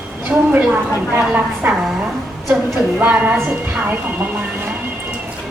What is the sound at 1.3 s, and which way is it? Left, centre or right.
Speech, right.